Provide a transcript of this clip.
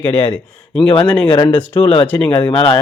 கிடையாது. இங்கே வந்து நீங்கள் 2 ஸ்டூலை வச்சு நீங்கள் அதுக்கு மேலே.